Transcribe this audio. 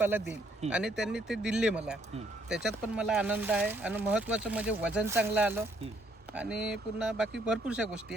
मला देईल आणि त्यांनी ते दिले मला. त्याच्यात पण मला आनंद आहे आणि महत्त्वाचं म्हणजे वजन चांगलं आलं आणि पुन्हा बाकी भरपूरशा गोष्टी.